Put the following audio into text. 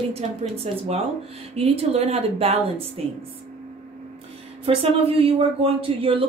Temperance as well. You need to learn how to balance things. For some of you, you're